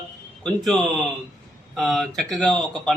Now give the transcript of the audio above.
కొంచెం చక్కగా ఒక.